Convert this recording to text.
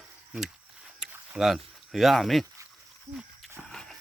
Yan. Yummy.